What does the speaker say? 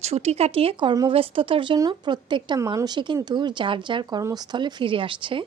ছুটি কাটিয়ে কর্মব্যস্ততার জন্য প্রত্যেকটা মানুষই কিন্তু যার যার কর্মস্থলে ফিরে আসছে।